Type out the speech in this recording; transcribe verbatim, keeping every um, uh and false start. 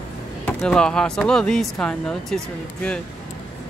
They're a little harsh. I love these kind though. It tastes really good.